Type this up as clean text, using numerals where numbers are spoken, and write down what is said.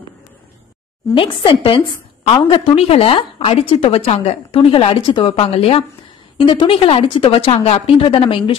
Next sentence, அவங்க துணிகளை அடிச்சு துவைச்சாங்க. துணிகளை அடிச்சு துவைப்பாங்க இல்லையா? இந்த துணிகளை அடிச்சு துவைச்சாங்க அப்படின்றத நம்ம இங்கிலீஷ்.